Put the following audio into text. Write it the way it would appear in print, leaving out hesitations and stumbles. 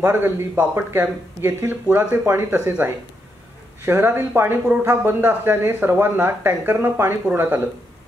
कुंभार गल्ली, बापट कॅम्प येथील पुराचे पाणी तसेच आहे. शहरातील पाणी पुरवठा बंद असल्याने सर्वांना टँकरनं पाणी पुरवण्यात आलं.